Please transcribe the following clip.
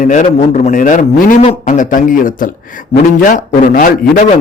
நேரம் 3 மணி நேரம் மினிமம் அங்க தங்கி இருத்தல். முடிஞ்சா ஒரு நாள் இரவு.